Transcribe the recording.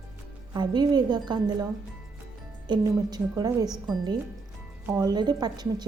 అవి వేగాక అందులో ఎండుమిర్చిని కూడా వేసుకోండి. ఆల్రెడీ పచ్చిమిర్చి.